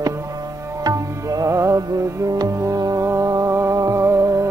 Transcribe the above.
बाबुल।